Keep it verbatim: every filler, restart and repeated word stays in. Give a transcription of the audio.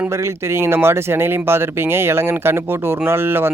நண்பர்களுக்கு தெரியுங்க, இந்த மாடு சென்னையிலையும் பார்த்துருப்பீங்க. இளங்கன் கண்ணு போட்டு ஒரு நாளில் வந்து.